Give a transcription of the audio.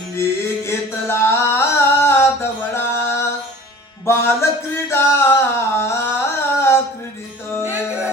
घेतला दवळा बालक्रीडा क्रीडित.